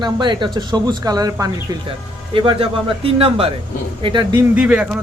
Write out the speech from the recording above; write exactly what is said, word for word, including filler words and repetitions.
Number, এটা হচ্ছে সবুজ কালারের পানির ফিল্টার। এবার যাবো আমরা তিন নাম্বারে। এটা ডিম দিবে এখনো।